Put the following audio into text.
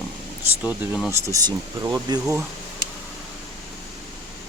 197 пробігу.